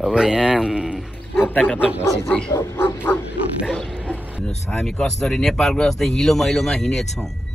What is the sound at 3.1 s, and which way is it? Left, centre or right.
Speech, left.